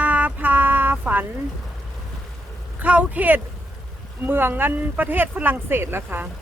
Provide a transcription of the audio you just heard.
พาฝัน เข้าเขตเมืองอันประเทศฝรั่งเศสแล้วค่ะ